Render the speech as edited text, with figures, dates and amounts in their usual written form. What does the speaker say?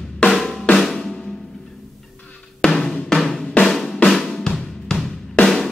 (no speech)